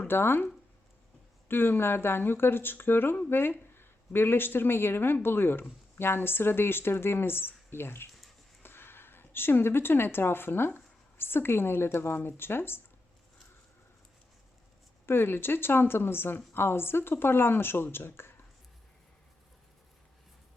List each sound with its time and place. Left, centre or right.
0.1 s speech: left
1.5 s a woman's voice: left
15.0 s speech: left